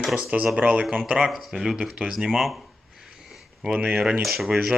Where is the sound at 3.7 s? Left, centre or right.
Right.